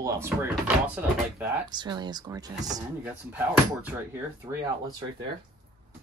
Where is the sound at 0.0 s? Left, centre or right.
Centre.